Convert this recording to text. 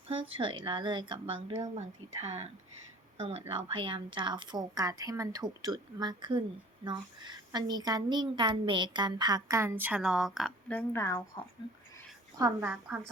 เพิกเฉยละเลยกับบางเรื่องบางทิศทาง เออเหมือนเราพยายามจะโฟกัสให้มันถูกจุดมากขึ้นเนาะ มันมีการนิ่ง การเบรก การพัก การชะลอกับเรื่องราวของ ความรักความ